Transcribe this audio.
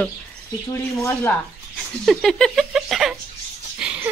খিচুড়ির মশলা।